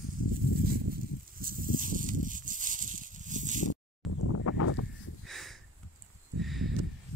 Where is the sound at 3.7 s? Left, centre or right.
Left.